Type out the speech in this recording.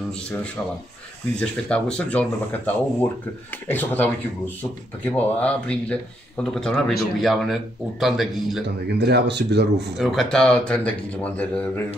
Non si stava nessuna parte. Quindi si aspettava questo giorno per accattare un work e si accattavano più grosso, perché poi a aprile, quando accattavano a aprile, lo pigliavano 80 kg. 80 che non era la possibilità di E lo accattava 30 kg quando era.